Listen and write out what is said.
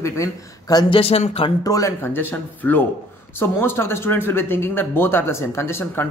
Between congestion control and congestion flow. So most of the students will be thinking that both are the same. Congestion